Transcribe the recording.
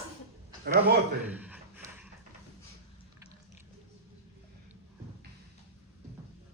Работаем.